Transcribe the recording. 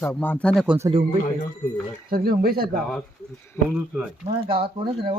माणसाने कोण सगळी मुंबईत आहे. सगळी मुंबईत आहेत गावात. गावात कोणच नाही. मग गावात कोणच नाही.